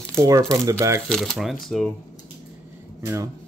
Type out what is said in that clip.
Four from the back to the front, so, you know.